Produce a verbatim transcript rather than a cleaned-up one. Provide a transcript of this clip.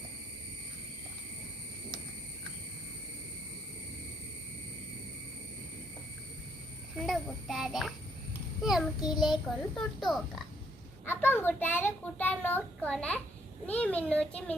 കണ്ട കൂട്ടുകാരെ, ഇനി നമുക്ക് ഇതിലേക്കൊന്ന് തൊട്ട് നോക്കാം. അപ്പം കൂട്ടുകാരെ, കൂട്ടാൻ നോക്കോണേ. നീ മിന്നൂറ്റി.